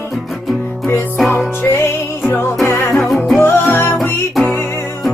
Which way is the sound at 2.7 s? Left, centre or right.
Left.